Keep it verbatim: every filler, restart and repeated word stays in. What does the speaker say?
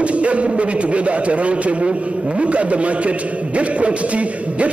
Put everybody together at a round table, look at the market, get quantity, get.